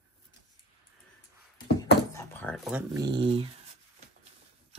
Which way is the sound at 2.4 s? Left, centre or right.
Centre.